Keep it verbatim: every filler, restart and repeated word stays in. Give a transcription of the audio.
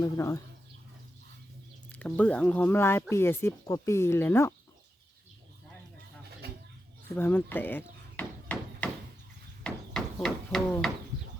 เลยพี่น้องเอ้ย กระเบื้องหอมลายปีสิบกว่าปีเลยเนาะ สิบ่ให้มันแตก โหดโพ